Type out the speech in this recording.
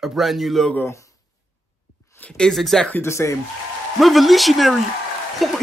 A brand new logo. Is exactly the same. Revolutionary! Oh my